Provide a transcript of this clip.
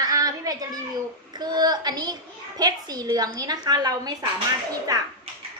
พี่แพรจะรีวิว คืออันนี้เพชรสีเหลืองนี้นะคะ เราไม่สามารถที่จะ